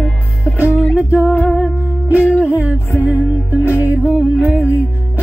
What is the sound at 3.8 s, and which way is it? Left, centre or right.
Music, right.